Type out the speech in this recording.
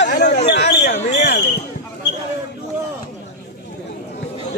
အဲ့လိုပြားနေရမင်းကလေ။